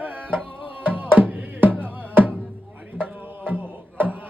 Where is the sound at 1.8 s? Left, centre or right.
Right.